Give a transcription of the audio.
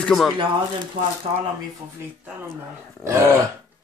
Ska man? Skulle ha den på altan om vi får flytta någon gång. Ja.